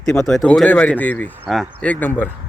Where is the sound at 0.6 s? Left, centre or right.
Left.